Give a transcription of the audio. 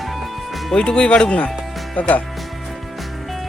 ওইটুকুই বাড়ুক না কাকা।